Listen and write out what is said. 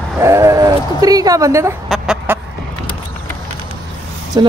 कुकुरीका भन्दै त। चलो।